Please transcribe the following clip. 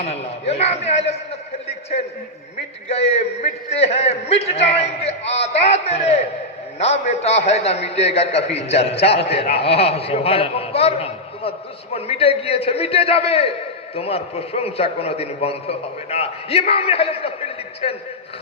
ইমাম আহলে সুন্নাত ফির লিখছেন, মিট গয়ে মিটতে हैं মিট जाएंगे आदा तेरे, না মেটা है না মিটেগা কভি চর্চা তেরা। সুবহানাল্লাহ। তোমার দুশমন মিটে গিয়েছে, মিটে যাবে, তোমার প্রশংসা কোনোদিন বন্ধ হবে না। ইমাম আহলে সুন্নাত ফির লিখছেন।